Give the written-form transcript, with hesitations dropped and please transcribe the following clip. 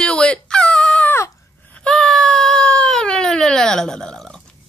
Do it. Ah! Ah!